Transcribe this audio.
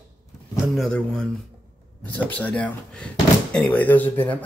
Another one. It's upside down. Anyway, those have been at my